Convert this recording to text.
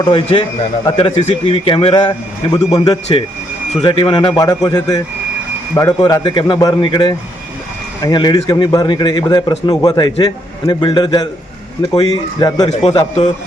હોય છે. અત્યારે સીસીટીવી કેમેરા ને બધું બંધ જ છે. સોસાયટીમાં નાના બાળકો છે, તે બાળકો રાતે કેમના બહાર નીકળે, અહીંયા લેડીઝ કેમની બહાર નીકળે, એ બધા પ્રશ્નો ઊભા થાય છે અને બિલ્ડર ને કોઈ જાતનો રિસ્પોન્સ આપતો.